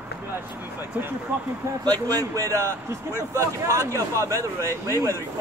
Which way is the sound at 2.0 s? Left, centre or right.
Right.